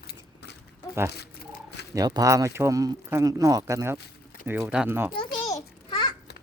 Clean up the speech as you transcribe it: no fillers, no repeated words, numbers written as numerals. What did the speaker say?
ไป เดี๋ยวพามาชมข้างนอกกันครับวิวด้านนอก ดูสิฮะ